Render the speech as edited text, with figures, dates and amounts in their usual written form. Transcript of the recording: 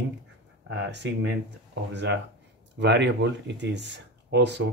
Segment of the variable, it is also.